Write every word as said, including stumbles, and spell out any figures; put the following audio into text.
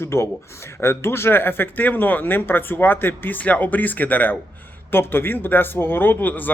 Чудово. Е, Дуже ефективно ним працювати після обрізки дерев. Тобто він буде свого роду.